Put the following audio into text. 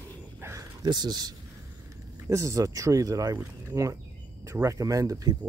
This is a tree that I would want to recommend to people.